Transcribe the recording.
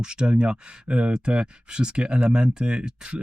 Uszczelnia te wszystkie elementy.